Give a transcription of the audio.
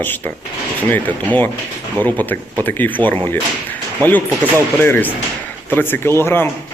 Розумієте, тому беру по такій формулі. Малюк показав приріст 30 кг.